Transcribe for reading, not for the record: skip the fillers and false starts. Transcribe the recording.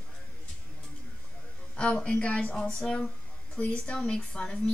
Oh, and guys, also, please don't make fun of me.